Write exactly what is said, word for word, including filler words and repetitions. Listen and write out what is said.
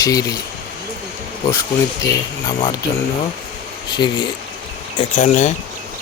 সিঁড়ি, পুষ্করিণীতে নামার জন্য সিঁড়ি এখানে।